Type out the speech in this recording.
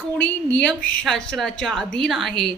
कोणी नियमशास्त्राच्या अधीन आहे.